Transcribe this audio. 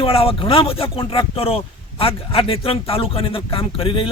વાળા આવા ઘણા બધા કોન્ટ્રાક્ટરો આ નેત્રંગ તાલુકાની અંદર કામ કરી રહેલા.